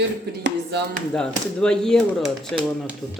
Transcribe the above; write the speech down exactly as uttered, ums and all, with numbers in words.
Сюрпризом. Да, це два євро, це воно тут.